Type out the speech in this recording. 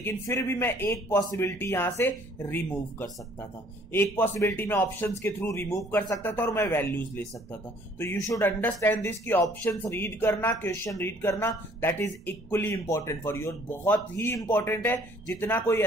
लेकिन फिर भी मैं एक पॉसिबिलिटी यहां से रिमूव कर सकता था, एक पॉसिबिलिटी मैं ऑप्शंस के थ्रू रिमूव कर सकता था और मैं वैल्यूज ले सकता था। तो you should understand this कि ऑप्शंस रीड करना, क्वेश्चन रीड करना, that is equally important for you, और बहुत ही इंपॉर्टेंट है। जितना कोई।